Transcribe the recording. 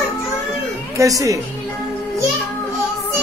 कैसे? ये।